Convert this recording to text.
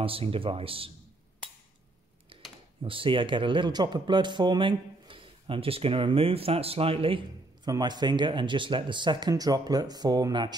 Lancing device. You'll see I get a little drop of blood forming. I'm just going to remove that slightly from my finger and just let the second droplet form naturally.